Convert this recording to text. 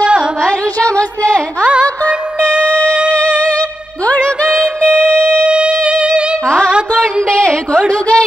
వర్షమొస్తే ఆ కొండే గొడుగైంది, ఆ కొండే గొడుగై.